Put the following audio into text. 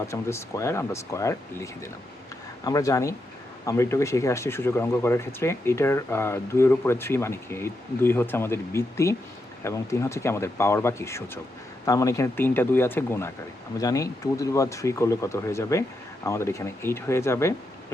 হচ্ছে আমাদের স্কোয়ার, আমরা স্কোয়ার লিখে দিলাম। আমরা জানি, আমরা একটু আগে শিখে আসছি সূচকের অঙ্ক করার ক্ষেত্রে এটার দুইয়ের উপরে 3 মানে কি, এই 2 হচ্ছে আমাদের ভিত্তি এবং 3 হচ্ছে কি আমাদের পাওয়ার বা কি সূচক। তার মানে এখানে তিনটা 2 আছে গুণ আকারে। আমরা জানি 2 to the power 3 করলে কত হয়ে যাবে, আমাদের এখানে 8 হয়ে যাবে।